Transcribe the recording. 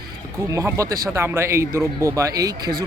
খুব মহব্বতের সাথে আমরা এই দ্রব্য বা এই খেজুর।